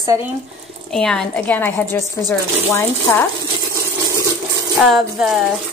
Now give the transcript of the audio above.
Setting. And again, I had just reserved 1 cup of the